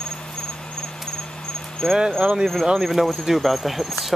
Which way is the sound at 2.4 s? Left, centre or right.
Centre.